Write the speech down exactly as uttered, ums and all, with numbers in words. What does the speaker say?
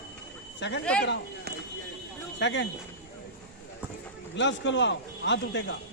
Second तो कराओ, second gloves खुलवाओ, हाथ उठेगा।